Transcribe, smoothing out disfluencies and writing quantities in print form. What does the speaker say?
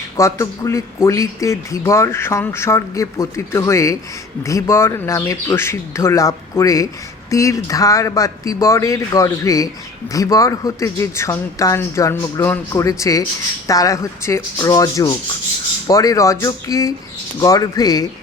কতকগুলি কলিতে ধীবর সংসর্গে পতিত হয়ে ধীবর নামে প্রসিদ্ধ লাভ করে তীরধার বা তিবরের গর্ভে ধীবর হতে যে সন্তান জন্মগ্রহণ করেছে তারা হচ্ছে রজক। পরে রজকী গর্ভে।